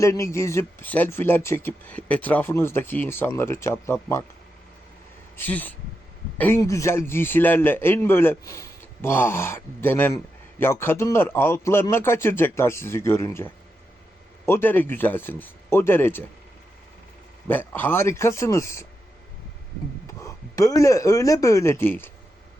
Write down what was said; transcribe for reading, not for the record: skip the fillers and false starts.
Gezip selfie'ler çekip etrafınızdaki insanları çatlatmak. Siz en güzel giysilerle en böyle vah denen ya kadınlar altlarına kaçıracaklar sizi görünce. O derece güzelsiniz. O derece. Ve harikasınız. Böyle öyle böyle değil.